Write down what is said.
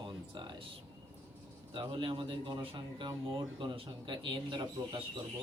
50। তাহলে আমাদের গণসংখ্যা, মোট গণসংখ্যা এন দ্বারা প্রকাশ করব।